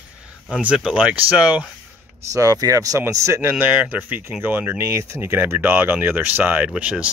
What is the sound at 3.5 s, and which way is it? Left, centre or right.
Speech, right.